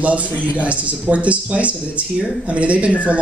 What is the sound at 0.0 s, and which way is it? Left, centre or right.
Speech, right.